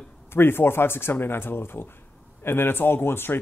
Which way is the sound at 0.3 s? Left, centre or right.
Left.